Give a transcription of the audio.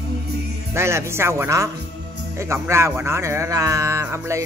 Đây là phía sau của nó, cái cổng ra của nó này nó ra âm ly.